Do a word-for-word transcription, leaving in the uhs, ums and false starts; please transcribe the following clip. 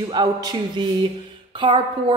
You out to the carport.